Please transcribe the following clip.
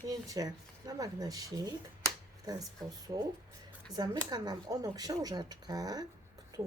Naciśnięcie na magnesik w ten sposób. Zamyka nam ono książeczkę,